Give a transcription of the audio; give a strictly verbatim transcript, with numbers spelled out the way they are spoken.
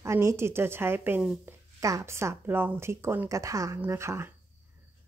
อันนี้จิตจะใช้เป็นกาบสับรองที่ก้นกระถางนะคะ